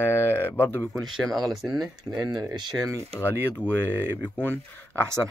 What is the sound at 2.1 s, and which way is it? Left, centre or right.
Speech, right.